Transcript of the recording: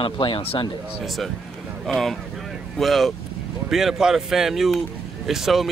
To play on Sundays. Yes, sir. Well, being a part of FAMU, it showed me.